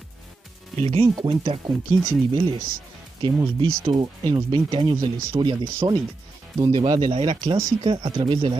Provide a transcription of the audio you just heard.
El game cuenta con 15 niveles que hemos visto en los 20 años de la historia de Sonic, donde va de la era clásica a través de la